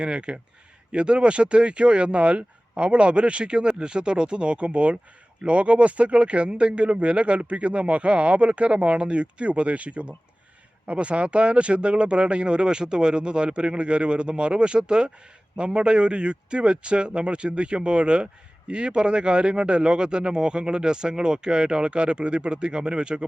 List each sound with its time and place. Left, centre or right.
0.0 s speech: right
21.8 s speech: right